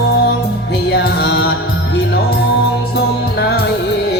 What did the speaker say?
ง ให้ญาติพี่น้องสมใน